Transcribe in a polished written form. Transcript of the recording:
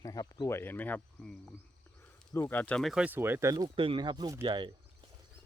นะครับ กล้วยเห็นไหมครับ ลูกอาจจะไม่ค่อยสวยแต่ลูกตึงนะครับ ลูกใหญ่